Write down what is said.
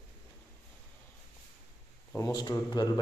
Almost 12.